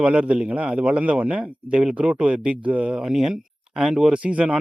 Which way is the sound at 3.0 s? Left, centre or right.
Centre.